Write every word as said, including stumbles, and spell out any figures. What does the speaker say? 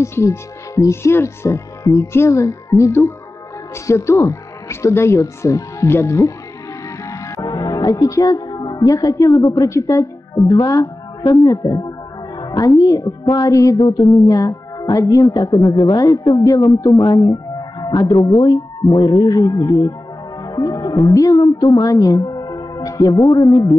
Мыслить ни сердце, ни тело, ни дух. Все то, что дается для двух. А сейчас я хотела бы прочитать два сонета. Они в паре идут у меня. Один так и называется «В белом тумане», а другой «Мой рыжий зверь». В белом тумане все вороны белые.